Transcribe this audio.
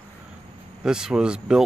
This was built